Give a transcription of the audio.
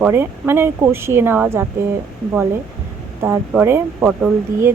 পরে মানে কষিয়ে নেওয়া যাকে বলে, তারপরে পটল দিয়ে।